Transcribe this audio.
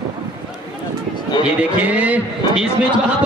ये देखिए इस बीच वहां।